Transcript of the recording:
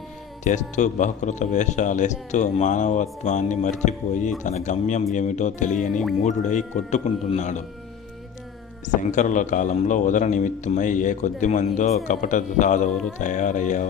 చేస్తూ బహుకృత వేషాలేస్తూ మానవత్వాన్ని మర్చిపోయి తన గమ్యం ఏమిటో తెలియని మూఢుడై కొట్టుకుంటున్నాడు. శంకరుల కాలంలో ఉదర నిమిత్తమై ఏ కొద్దిమందో కపట సాధువులు తయారయ్యేవారు.